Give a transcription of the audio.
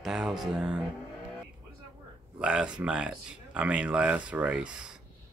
Thousand. Last match. I mean, last race.